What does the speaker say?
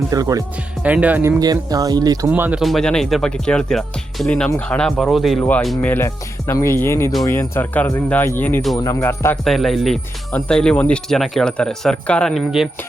ತಿಳ್ಕೊಳ್ಳಿ. ಆ್ಯಂಡ್ ನಿಮಗೆ ಇಲ್ಲಿ ತುಂಬ ಅಂದರೆ ತುಂಬ ಜನ ಇದ್ರ ಬಗ್ಗೆ ಕೇಳ್ತೀರಾ, ಇಲ್ಲಿ ನಮ್ಗೆ ಹಣ ಬರೋದೇ ಇಲ್ವಾ ಇನ್ಮೇಲೆ, ನಮಗೆ ಏನಿದು, ಏನು ಸರ್ಕಾರದಿಂದ ಏನಿದು, ನಮ್ಗೆ ಅರ್ಥ ಆಗ್ತಾ ಇಲ್ಲ ಇಲ್ಲಿ ಅಂತ ಇಲ್ಲಿ ಒಂದಿಷ್ಟು ಜನ ಕೇಳ್ತಾರೆ. ಸರ್ಕಾರ ನಿಮಗೆ.